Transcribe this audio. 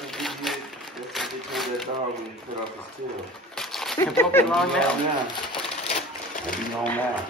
That's what they told that dog when he cut off his tail. It won't be long now. Won't be long now.